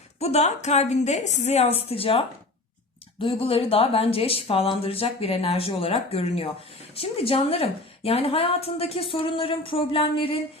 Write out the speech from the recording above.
Bu da kalbinde size yansıtacağı duyguları da bence şifalandıracak bir enerji olarak görünüyor. Şimdi canlarım, yani hayatındaki sorunların, problemlerin